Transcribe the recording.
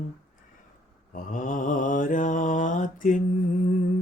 ആരാധ്യൻ.